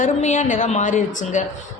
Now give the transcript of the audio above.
கருமையாக நிறம் மாறிடுச்சுங்க.